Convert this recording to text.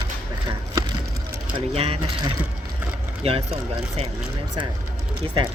นะคะ ขออนุญาตนะคะ ย้อนส่งย้อนแสงเนื่องจากที่แสบ